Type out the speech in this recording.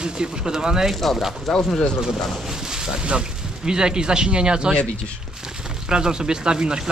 Pozycji poszkodowanej. Dobra, załóżmy, że jest rozebrana. Tak, dobrze. Widzę jakieś zasinienia, coś? Nie widzisz. Sprawdzam sobie stabilność.